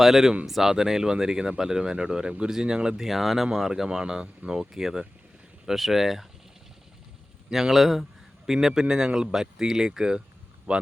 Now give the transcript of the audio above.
പലരും സാധനയിൽ വന്നിരിക്കുന്ന പലരും എന്നോട് പറയും, ഗുരുജി ഞങ്ങൾ ധ്യാന മാർഗമാണ് നോക്കിയത്, പക്ഷേ ഞങ്ങൾ പിന്നെ പിന്നെ ഞങ്ങൾ ഭക്തിയിലേക്ക്.